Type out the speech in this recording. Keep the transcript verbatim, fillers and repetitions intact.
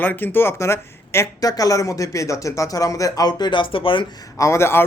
কিন্তু আপনারা একটা কালারের মধ্যে পেয়ে যাচ্ছেন। তাছাড়া আমাদের আউটলেটে আসতে পারেন, আমাদের।